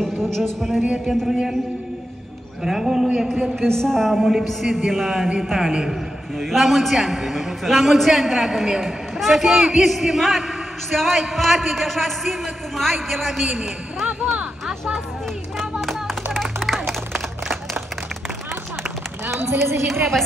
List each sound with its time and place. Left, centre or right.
0.0 s music: centre
1.0 s a man's voice: centre
2.6 s speech: centre
3.7 s a man's voice: centre
15.5 s clapping: centre
19.2 s a sound: right